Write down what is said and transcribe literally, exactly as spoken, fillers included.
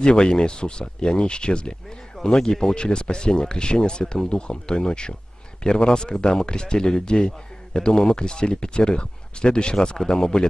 Во имя Иисуса, и они исчезли. Многие получили спасение, крещение Святым Духом той ночью. Первый раз, когда мы крестили людей, я думаю, мы крестили пятерых. В следующий раз, когда мы были